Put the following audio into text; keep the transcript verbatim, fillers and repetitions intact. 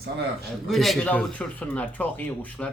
Sana yakışır. Teşekkür Güle güle ederim. uçursunlar. Çok iyi kuşlar.